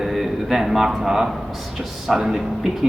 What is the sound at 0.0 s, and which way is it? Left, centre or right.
A man's voice, centre.